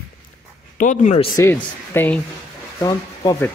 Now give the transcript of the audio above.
Todo Mercedes tem tanto